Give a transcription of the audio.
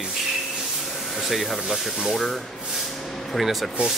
So say you have an electric motor, putting this at full